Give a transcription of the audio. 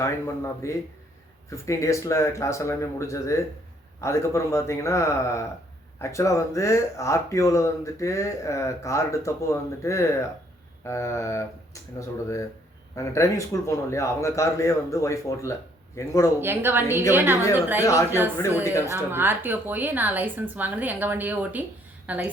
Join பண்ண அப்படி 15 டேஸில் கிளாஸ் எல்லாமே முடிஞ்சது. அதுக்கப்புறம் பார்த்தீங்கன்னா ஆக்சுவலாக வந்து ஆர்டிஓவில் வந்துட்டு கார் எடுத்தப்போ வந்துட்டு என்ன சொல்கிறது, நாங்கள் டிரைவிங் ஸ்கூல் போனோம் இல்லையா, அவங்க கார்லேயே வந்து ஒய்ஃப் ஓட்டல, எங்கள் வண்டியிலேயே நான் வந்து டிரைவிங் கிளாஸ், ஆர்டிஓ முன்னாடி ஓட்டி காமிச்சிட்டேன். ஆர்டிஓ போய் நான் லைசன்ஸ் வாங்கினது எங்கள் வண்டியே ஓட்டி நான்.